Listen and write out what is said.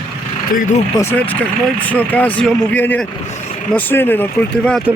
W tych dwóch paseczkach, no i przy okazji omówienie maszyny, no kultywator.